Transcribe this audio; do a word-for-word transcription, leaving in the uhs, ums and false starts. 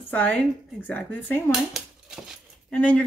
Side exactly the same way. And then you're